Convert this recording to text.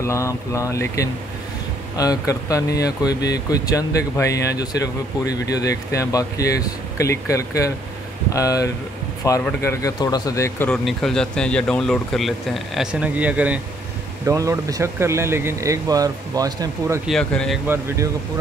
फलां फलां, लेकिन करता नहीं है कोई भी। कोई चंद एक भाई हैं जो सिर्फ पूरी वीडियो देखते हैं, बाकी क्लिक कर कर और फॉरवर्ड कर कर थोड़ा सा देख कर और निकल जाते हैं या डाउनलोड कर लेते हैं। ऐसे ना किया करें, डाउनलोड बेशक कर लें लेकिन एक बार वॉच टाइम पूरा किया करें, एक बार वीडियो को पूरा।